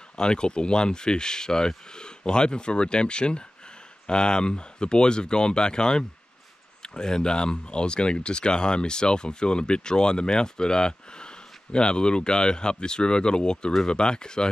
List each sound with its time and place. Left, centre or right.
0.1 s speech: left